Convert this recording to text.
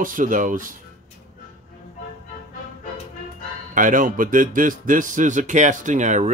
Most of those. I don't, but this is a casting I